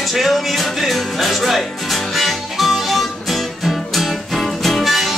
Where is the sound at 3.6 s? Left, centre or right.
Centre.